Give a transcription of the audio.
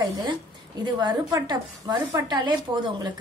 இது வறுபட்டாலே போதும் உங்களுக்கு.